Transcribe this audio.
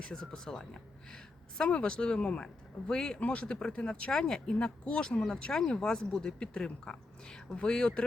За посиланням. Саме важливий момент. Ви можете пройти навчання, і на кожному навчанні у вас буде підтримка. Ви отримаєте